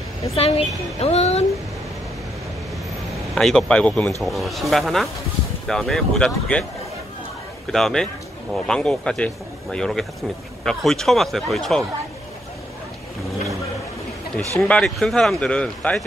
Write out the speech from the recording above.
감사합니다. Cảm ơn. 아, 이것 말고 그러면 저거 신발 하나, 그 다음에 모자 두 개, 그 다음에 망고까지 해서 막 여러 개 샀습니다. 거의 처음 왔어요. 거의 처음. 이 신발이 큰 사람들은 사이즈.